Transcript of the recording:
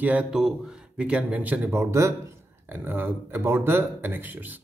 किया है तो we can mention about the annexures.